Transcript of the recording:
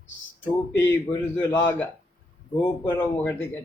స్తూపీ బురుజులాగా గోపురం ఒకటి.